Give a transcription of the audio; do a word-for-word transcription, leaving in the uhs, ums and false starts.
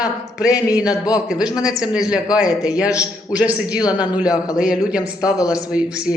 Премії, надбавки, ви ж мене цим не злякаєте. Я ж уже сиділа на нулях, але я людям ставила свої всі.